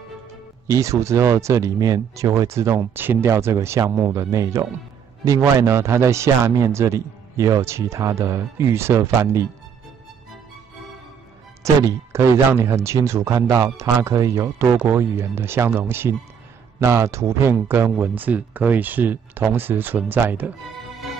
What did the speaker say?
移除之后，这里面就会自动清掉这个项目的内容。另外呢，它在下面这里也有其他的预设范例。这里可以让你很清楚看到，它可以有多国语言的相容性。那图片跟文字可以是同时存在的。